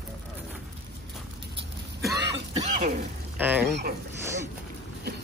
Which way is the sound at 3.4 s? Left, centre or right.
Centre.